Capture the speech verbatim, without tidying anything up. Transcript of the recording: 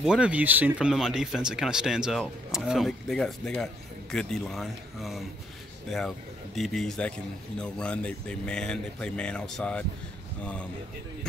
What have you seen from them on defense that kind of stands out on film? Um, they, they got they got good D line. Um, they have D Bs that can you know run. They they man. They play man outside. Um,